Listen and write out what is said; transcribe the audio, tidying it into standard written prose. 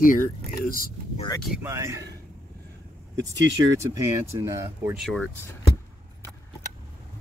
Here is where I keep my, it's t-shirts and pants and board shorts.